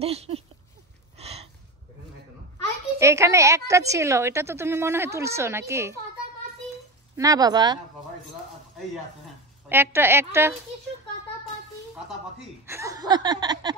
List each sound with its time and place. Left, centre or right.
0.0 s a sound: right
3.0 s a woman's voice: centre
7.2 s a woman's voice: centre
9.7 s a woman's voice: centre
12.6 s a woman's voice: centre